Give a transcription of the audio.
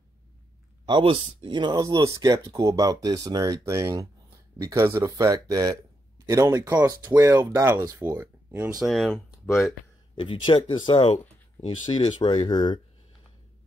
I was a little skeptical about this and everything because of the fact that it only costs $12 for it. You know what I'm saying? But if you check this out, you see this right here.